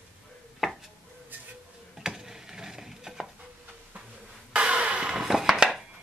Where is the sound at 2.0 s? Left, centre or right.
Centre.